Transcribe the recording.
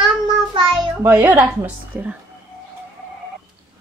भयो, राख्नुहोस् त्यो।